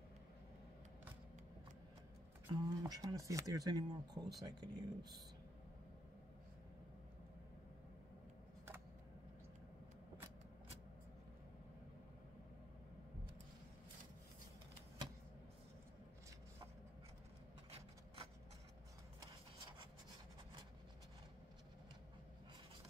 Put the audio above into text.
I'm trying to see if there's any more quotes I could use.